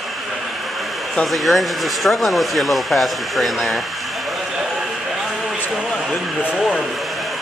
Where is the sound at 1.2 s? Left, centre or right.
Centre.